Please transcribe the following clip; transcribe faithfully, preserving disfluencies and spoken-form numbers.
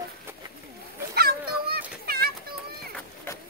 สามตัวสามตัว